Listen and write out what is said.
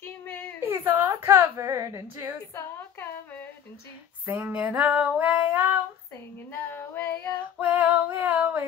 Moose. He's all covered in juice. He's all covered in juice. Singing oh way oh. Singing oh way oh. Way oh way oh.